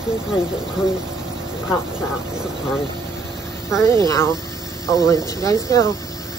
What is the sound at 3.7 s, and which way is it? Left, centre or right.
Speech, centre.